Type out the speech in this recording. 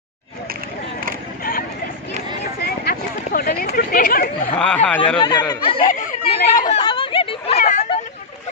Excuse me sir, आपके साथ photo ले सकते हैं? हाँ हाँ, जरूर जरूर।